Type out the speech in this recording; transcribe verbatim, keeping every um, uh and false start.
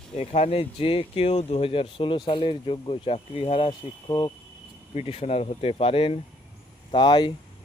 এখানে যে কেউ দু হাজার ষোলো সালের যোগ্য চাকরিহারা শিক্ষক পিটিশনার হতে পারেন। তাই।